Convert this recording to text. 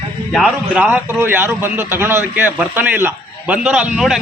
ಯಾರು ಗ್ರಾಹಕರು ಯಾರು ಬಂದು ತಗೊಳೋದಕ್ಕೆ ಬರ್ತಾನೆ ಇಲ್ಲ. ಬಂದವರು ಅಲ್ಲಿ ನೋಡಿ.